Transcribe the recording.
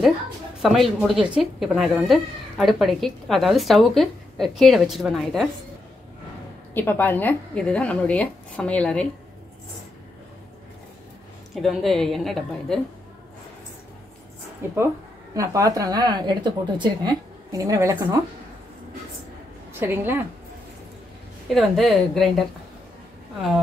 சமையல் முடிஞ்சிருச்சு. இப்போ நான் இதை வந்து அடுப்படைக்கு, அதாவது ஸ்டவ்வுக்கு கீழே வச்சுடுவேன் நான் இதை. இப்போ பாருங்கள், இதுதான் நம்மளுடைய சமையல் அறை. இது வந்து என்ன டப்பா இது. இப்போது நான் பாத்திரம்லாம் எடுத்து போட்டு வச்சுருக்கேன், இனிமேல் விளக்கணும், சரிங்களா? இது வந்து கிரைண்டர்.